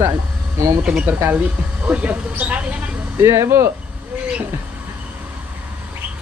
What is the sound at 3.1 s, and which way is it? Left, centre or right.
Speech, right.